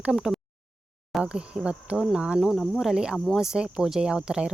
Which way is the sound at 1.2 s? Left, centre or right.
Right.